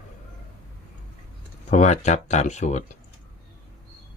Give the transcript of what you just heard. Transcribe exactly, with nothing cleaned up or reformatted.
เพราะว่าจับตามสูตร